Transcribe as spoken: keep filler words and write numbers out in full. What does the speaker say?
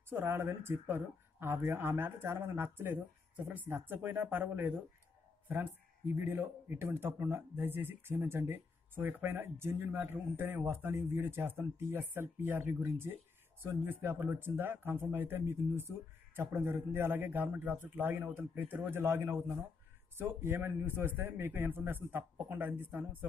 So రాలేదని చెప్పారు. ఆ ఆ మ్యాటర్ చాలామంది నచ్చలేదు. సో ఫ్రెండ్స్, నచ్చపోయినా పర్వాలేదు. ఫ్రెండ్స్, ఈ వీడియోలో ఎటువంటి తప్పులున్నా దయచేసి క్షమించండి. సో ఇకపైన జెన్యున్ మ్యాటర్ ఉంటేనే వస్తాను, ఈ వీడియో చేస్తాను టీఎస్ఎల్ పిఆర్పి గురించి. సో న్యూస్ పేపర్లో వచ్చిందా కన్ఫర్మ్ అయితే మీకు న్యూస్ చెప్పడం జరుగుతుంది. అలాగే government website login అవుతాను, ప్రతిరోజు లాగిన్ అవుతున్నాను. సో ఏమైనా న్యూస్ వస్తే మీకు ఇన్ఫర్మేషన్ తప్పకుండా అందిస్తాను. సో.